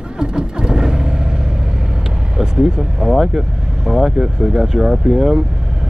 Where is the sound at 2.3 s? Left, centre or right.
Centre.